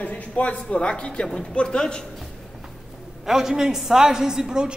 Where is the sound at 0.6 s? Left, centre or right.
Left.